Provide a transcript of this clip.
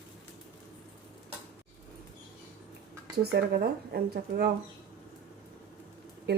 చూసారు కదా ఎంత చక్కగా.